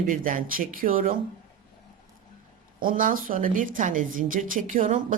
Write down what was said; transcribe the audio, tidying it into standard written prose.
Birden çekiyorum. Ondan sonra bir tane zincir çekiyorum.